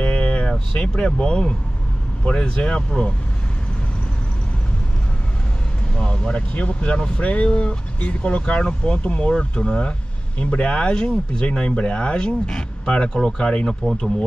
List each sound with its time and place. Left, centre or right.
0.0 s a sound: left
2.2 s speech: left
5.9 s speech: left